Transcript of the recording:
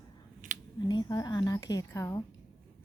อันนี้เขาอาณาเขตเขา